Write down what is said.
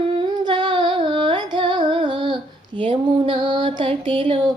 Radha Yamuna తటిలో.